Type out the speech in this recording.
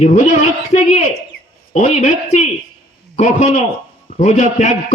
রোজা রাখতে গিয়ে ওই ব্যক্তি কখনো রোজা ত্যাগ।